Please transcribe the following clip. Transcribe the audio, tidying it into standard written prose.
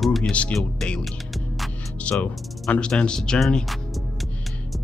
Improve your skill daily. So understand it's a journey.